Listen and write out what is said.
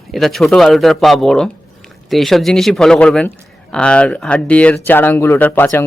এটা ছোট আর ওটার পা বড়। তো এইসব জিনিসই ফলো করবেন। আর হাড্ডি এর 4 আঙ্গুল, ওটার 5 আঙ্গুল।